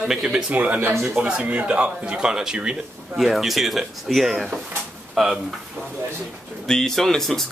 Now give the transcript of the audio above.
Make it a bit smaller and then obviously move that up because you can't actually read it. Yeah. You see the text? Yeah. The song list looks